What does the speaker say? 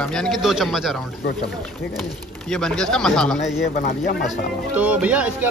यानी कि 2 चम्मच अराउंड। 2 चम्मच, ठीक है जी। ये बन गया इसका मसाला। हमने ये बना दिया मसाला। तो भैया इसके।